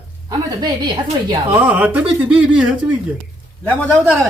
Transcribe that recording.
અમે તો બે બે હસવાઈ ગયા. હા, તમે તે બે બે હચવી ગયા. લે, મજા ઉતાર હવે.